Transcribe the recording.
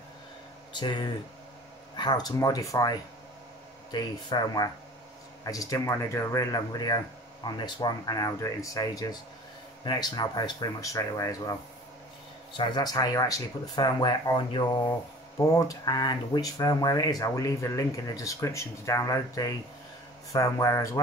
to how to modify the firmware. I just didn't want to do a really long video on this one, and I'll do it in stages. The next one I'll post pretty much straight away as well. So that's how you actually put the firmware on your board and which firmware it is. I will leave a link in the description to download the firmware as well.